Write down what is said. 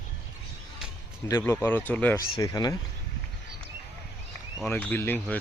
ডেভেলপারও চলে আসছে এখানে, অনেক বিল্ডিং হয়েছে।